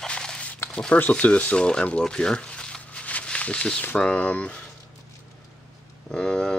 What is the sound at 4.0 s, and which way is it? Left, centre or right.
Speech, left.